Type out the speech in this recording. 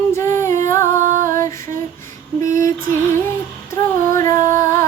যে আসে বিচিত্র।